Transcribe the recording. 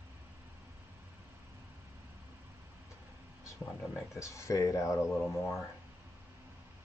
Just wanted to make this fade out a little more.